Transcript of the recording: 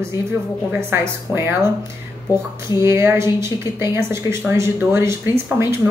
Inclusive, eu vou conversar isso com ela, porque a gente que tem essas questões de dores, principalmente o meu